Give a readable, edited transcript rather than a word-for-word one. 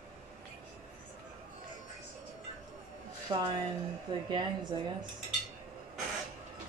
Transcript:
Find the gangs, I guess.